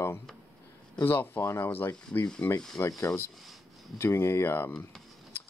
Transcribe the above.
It was all fun. I was like I was doing a